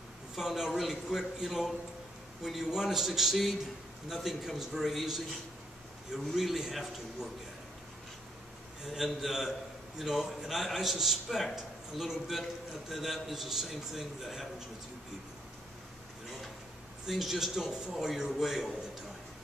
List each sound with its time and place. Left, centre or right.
0.4 s a man's voice: centre
6.3 s a man's voice: centre
8.8 s a man's voice: centre
17.0 s a man's voice: centre